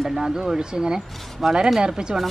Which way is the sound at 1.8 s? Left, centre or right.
Right.